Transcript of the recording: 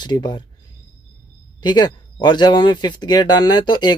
बार, ठीक है। और जब हमें फिफ्थ गियर डालना है तो एक